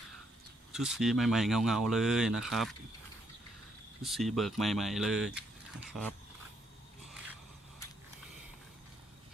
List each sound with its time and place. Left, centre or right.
0.7 s speech: centre
4.0 s speech: centre